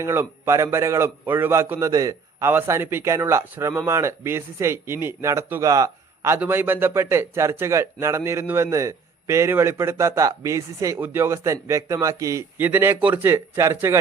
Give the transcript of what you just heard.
പരമ്പരകളും ഒഴിവാക്കുന്നത് അവസാനിപ്പിക്കാനുള്ള ശ്രമമാണ് BCCI ഇനി നടത്തുക. അതുമായി ബന്ധപ്പെട്ട് ചർച്ചകൾ നടന്നിരുന്നുവെന്ന് പേര് വെളിപ്പെടുത്താത്ത BCCI ഉദ്യോഗസ്ഥൻ വ്യക്തമാക്കി. ഇതിനെക്കുറിച്ച് ചർച്ചകൾ